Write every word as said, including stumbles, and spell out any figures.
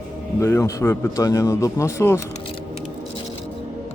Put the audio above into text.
Даємо своє питання на допнасос.